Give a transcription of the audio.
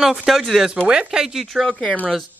Don't know if I told you this, but we have KG trail cameras.